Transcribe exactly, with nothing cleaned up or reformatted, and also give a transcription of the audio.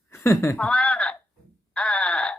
เพราะว่า อ่า